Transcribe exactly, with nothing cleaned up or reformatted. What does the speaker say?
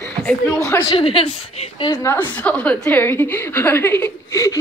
If you're watching this, it's not solitary, alright?